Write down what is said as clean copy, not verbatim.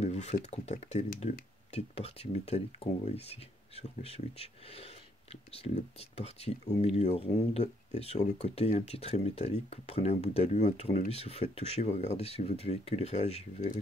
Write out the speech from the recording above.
Mais vous faites contacter les deux petites parties métalliques qu'on voit ici sur le switch. C'est la petite partie au milieu ronde et sur le côté il y a un petit trait métallique. Vous prenez un bout d'alu, un tournevis, vous faites toucher, vous regardez si votre véhicule réagit.